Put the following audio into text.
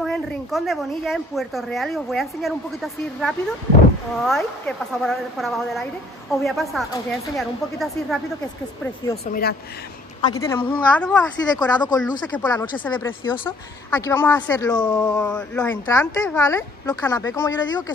En Rincón de Bonilla, en Puerto Real, y os voy a enseñar un poquito así rápido. Ay, que he pasado por abajo del aire. Os voy a enseñar un poquito así rápido, que es precioso, mirad. Aquí tenemos un árbol así decorado con luces que por la noche se ve precioso. Aquí vamos a hacer los entrantes, ¿vale? Los canapés, como yo le digo, que